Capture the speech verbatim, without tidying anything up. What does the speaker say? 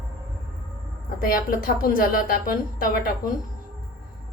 आता हे आपलं थापून झालं. आता आपण तवा टाकून.